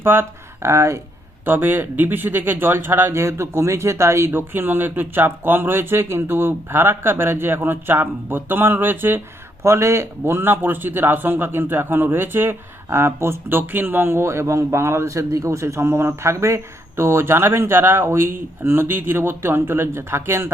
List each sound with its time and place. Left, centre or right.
0.0 s speech: right
1.5 s speech: right
9.6 s a man's voice: right